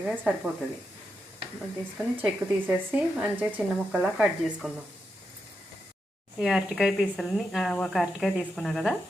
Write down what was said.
సరిపోతుంది. తీసుకుని చెక్కు తీసేసి మంచిగా చిన్న ముక్కలా కట్ చేసుకుందాం. ఈ అరటికాయ పీసులని ఒక అరటికాయ తీసుకున్నా కదా.